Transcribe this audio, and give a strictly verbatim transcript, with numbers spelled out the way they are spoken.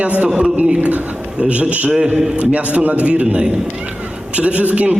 Miasto Prudnik życzy miasto Nadwirnej. Przede wszystkim.